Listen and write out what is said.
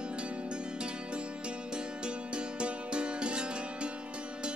(no speech)